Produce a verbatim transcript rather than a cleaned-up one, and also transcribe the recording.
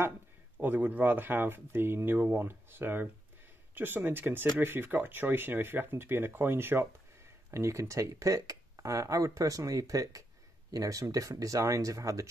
Or they would rather have the newer one. So just something to consider if you've got a choice, you know, if you happen to be in a coin shop and you can take your pick. Uh, I would personally pick, you know, some different designs if I had the